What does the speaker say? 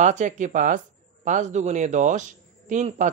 5 একে 5, 5 দুগুণে 10, 3 5।